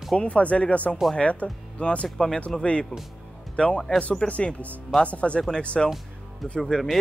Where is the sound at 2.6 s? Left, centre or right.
Left.